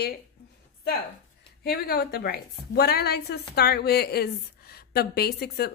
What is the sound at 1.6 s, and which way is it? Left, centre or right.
A woman's voice, left.